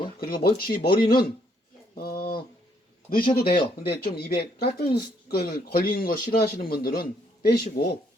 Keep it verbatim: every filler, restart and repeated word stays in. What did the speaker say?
그리고 멸치 머리는 어, 넣으셔도 돼요. 근데 좀 입에 깔끌 걸리는 거 싫어하시는 분들은 빼시고.